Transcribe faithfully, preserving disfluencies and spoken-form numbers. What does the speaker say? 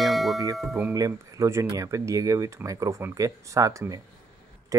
और ये room lamp halogen यहाँ पे दिए गए विथ माइक्रोफोन के साथ में।